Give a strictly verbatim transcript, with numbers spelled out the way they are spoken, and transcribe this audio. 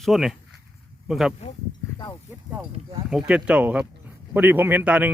ส่วนนี่ เบิ่งครับ เจ้าเก็บเจ้าคนตัว หกเจ็ดเจ้าครับพอดีผมเห็นตาหนึ่ง.